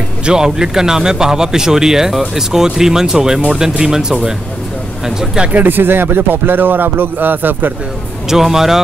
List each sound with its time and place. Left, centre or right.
0.2 s a man's voice: centre
5.5 s speech: right
8.3 s a man's voice: centre